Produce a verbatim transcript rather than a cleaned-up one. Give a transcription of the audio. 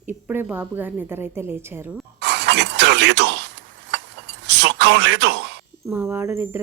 ఇప్పుడే బాబు గారు నిద్ర అయితే లేచారు. నిద్ర లేదు, సుఖం లేదు. మా వాడు నిద్ర.